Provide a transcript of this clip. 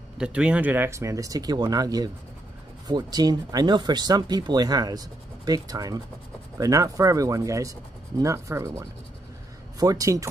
The 300X, man, this ticket will not give. 14. I know for some people it has. Big time. But not for everyone, guys. Not for everyone. 14.